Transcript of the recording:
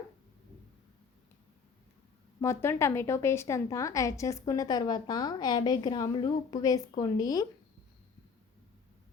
మొత్తం tomato paste అంతా add చేసుకున్న తర్వాత 50 గ్రాములు ఉప్పు వేసుకోండి.